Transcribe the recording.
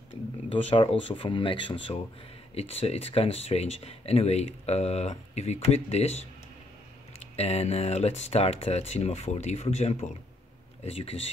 Those are also from Maxon, so it's kind of strange. Anyway, if we quit this and let's start Cinema 4D, for example, as you can see.